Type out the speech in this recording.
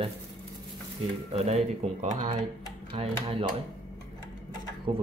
Thì ở đây thì cũng có hai lõi. Khu vực.